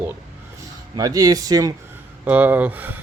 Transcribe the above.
Надіюсь, всім.